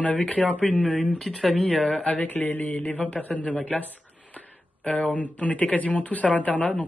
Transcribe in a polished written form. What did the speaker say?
On avait créé un peu une petite famille avec les 20 personnes de ma classe. On était quasiment tous à l'internat, donc.